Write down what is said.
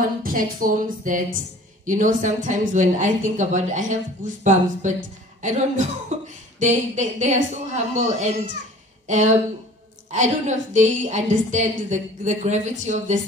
On platforms that, you know, sometimes when I think about it, I have goosebumps, but I don't know. They are so humble, and I don't know if they understand the gravity of this.